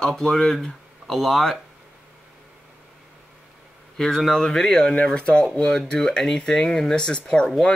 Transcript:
Uploaded a lot. Here's another video I never thought would do anything, and this is part one.